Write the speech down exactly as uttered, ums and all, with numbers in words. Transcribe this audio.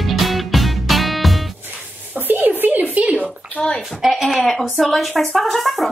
Ô, filho, filho, filho. Oi. É, é, o seu lanche pra escola já tá pronto.